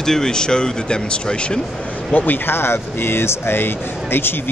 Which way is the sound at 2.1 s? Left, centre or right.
Left.